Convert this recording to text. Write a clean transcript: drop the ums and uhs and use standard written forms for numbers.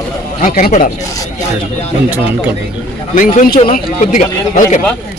కనపడాలి కొంచెం ఇంకొంచెం కొద్దిగా. ఓకే.